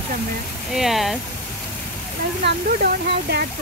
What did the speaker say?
Somewhere. Yes. Like Nandu don't have that.